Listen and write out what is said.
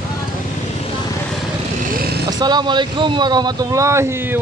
Assalamualaikum warahmatullahi.